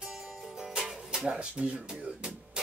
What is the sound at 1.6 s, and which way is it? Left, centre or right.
Speech, right.